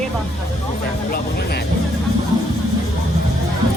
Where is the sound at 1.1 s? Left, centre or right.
Left.